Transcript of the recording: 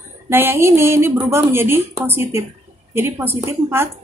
Nah, yang ini berubah menjadi positif. Jadi positif 4.